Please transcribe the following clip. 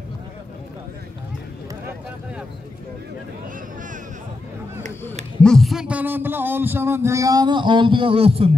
Muhsin polvon bilan olishaman degani oldiga o'tsin.